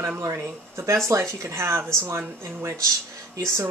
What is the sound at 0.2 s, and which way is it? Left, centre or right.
Speech, right.